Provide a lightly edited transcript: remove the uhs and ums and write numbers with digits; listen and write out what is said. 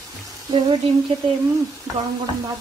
এভাবে ডিম খেতে এমনি গরম গরম ভাত।